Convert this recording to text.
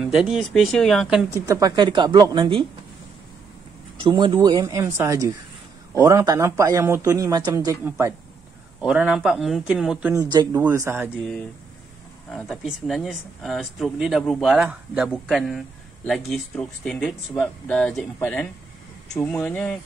Jadi spacer yang akan kita pakai dekat blok nanti cuma 2 mm sahaja. Orang tak nampak yang motor ni macam jack 4. Orang nampak mungkin motor ni jack 2 sahaja. Tapi sebenarnya stroke dia dah berubah lah. Dah bukan lagi stroke standard sebab dah jack 4 kan. Cumanya